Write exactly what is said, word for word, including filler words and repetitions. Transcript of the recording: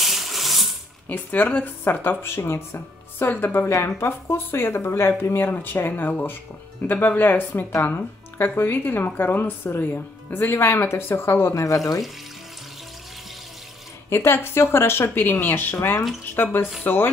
Из твердых сортов пшеницы. Соль добавляем по вкусу, я добавляю примерно чайную ложку. Добавляю сметану. Как вы видели, макароны сырые. Заливаем это все холодной водой. Итак, все хорошо перемешиваем, чтобы соль